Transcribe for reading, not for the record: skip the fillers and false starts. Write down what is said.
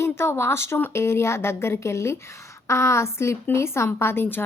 దీంతో washroom area దగ్గరికి వెళ్ళి ఆ స్లిప్ని సంపాదించాడు.